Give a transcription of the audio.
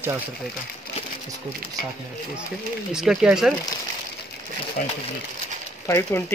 50 रुपये का। इसको साथ में रखिए। इसका क्या है सर? 520। 520।